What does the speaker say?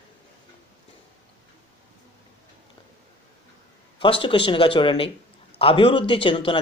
first క్వశ్చన్గా చూడండి, అభివృద్ధి చెందుతున్న